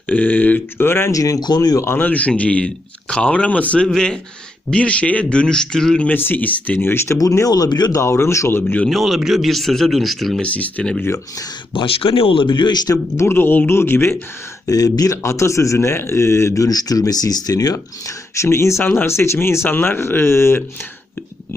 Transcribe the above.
Öğrencinin konuyu, ana düşünceyi kavraması ve bir şeye dönüştürülmesi isteniyor. İşte bu ne olabiliyor? Davranış olabiliyor. Ne olabiliyor? Bir söze dönüştürülmesi istenebiliyor. Başka ne olabiliyor? İşte burada olduğu gibi bir atasözüne dönüştürülmesi isteniyor. Şimdi insanlar seçimi, insanlar.